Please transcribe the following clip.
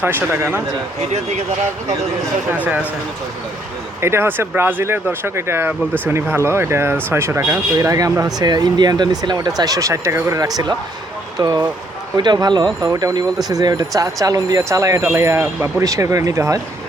600 টাকা না? ভিডিও থেকে যারা আসবে তাদের জন্য 600। আচ্ছা আচ্ছা, এটা হচ্ছে ব্রাজিলের দর্শক, এটা বলতেছে উনি ভালো, এটা 600 টাকা। তো এর আগে আমরা হচ্ছে ইন্ডিয়ানটা নিয়েছিলাম, ওটা 460 টাকা করে রাখছিল। তো ওইটাও ভালো। তো ওইটা উনি বলতেছে যে ওইটা চালন দিয়ে চালাইয়া টালাইয়া বা পরিষ্কার করে নিতে হয়।